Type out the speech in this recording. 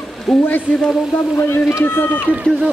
Ouais, c'est pas Van Damme, on va vérifier ça dans quelques instants.